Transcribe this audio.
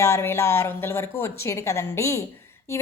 6,600 వరకు వచ్చేది కదండి. ఈ